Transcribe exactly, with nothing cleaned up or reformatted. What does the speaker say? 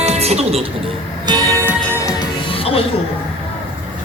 어떤 건데, 어떤 건데? 한번 해줘.